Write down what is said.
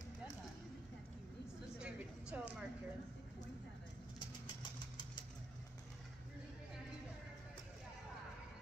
Stupid telemarketer.